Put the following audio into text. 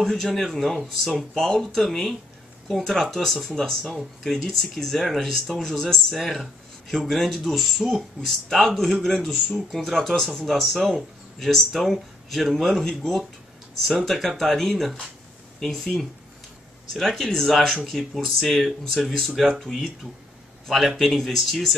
O Rio de Janeiro não, São Paulo também contratou essa fundação, acredite se quiser, na gestão José Serra. Rio Grande do Sul, o estado do Rio Grande do Sul contratou essa fundação, gestão Germano Rigotto. Santa Catarina, enfim. Será que eles acham que por ser um serviço gratuito vale a pena investir?